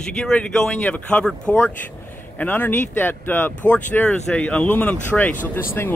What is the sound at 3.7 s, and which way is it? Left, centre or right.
Speech, centre.